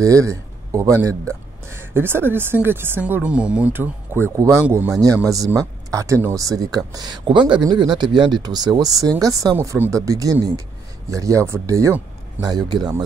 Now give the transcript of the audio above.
Ere oba nedda. Ebiseera ebisinga ekisinga oluma omuntu kwe kubanga omanyi amazima ate n'osirika, kubanga bino byonna tebyandituusewo senga Sam from the beginning yali avuddeyo n'ayogera amazima.